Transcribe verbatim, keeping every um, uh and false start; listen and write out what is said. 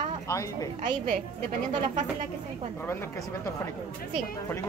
A y B. A y B, dependiendo de la fase en la que se encuentra. Depende del crecimiento del folículo. Sí. Folículo.